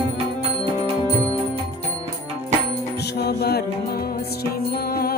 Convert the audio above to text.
সবার মা শ্রীমা।